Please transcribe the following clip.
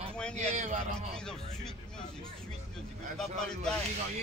20 Yeah, right on. Of street music, street music.